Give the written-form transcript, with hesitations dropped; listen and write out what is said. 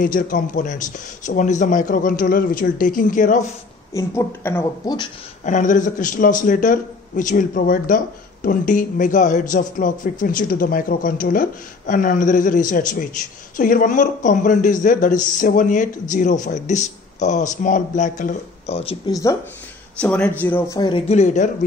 Major components. So one is the microcontroller, which will taking care of input and output, and another is the crystal oscillator, which will provide the 20 megahertz of clock frequency to the microcontroller, and another is a reset switch. So here one more component is there, that is 7805. This small black color chip is the 7805 regulator.